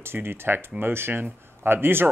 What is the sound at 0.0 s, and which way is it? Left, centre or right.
Speech, right.